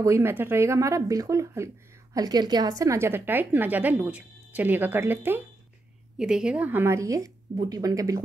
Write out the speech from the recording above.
वही मेथड रहेगा हमारा, बिल्कुल हल्के हल्के हाथ से, ना ज़्यादा टाइट ना ज़्यादा लूज। चलिएगा कर लेते हैं। ये देखिएगा हमारी ये बूटी बनकर बिल्कुल।